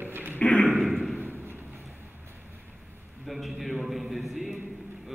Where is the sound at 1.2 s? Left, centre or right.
Right.